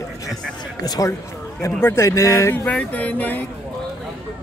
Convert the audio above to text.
That's hard. Happy birthday, Nick. Happy birthday, Nick.